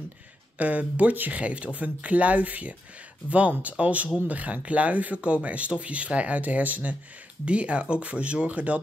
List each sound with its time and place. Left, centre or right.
0.6 s speech: right